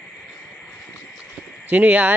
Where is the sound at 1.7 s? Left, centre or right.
Right.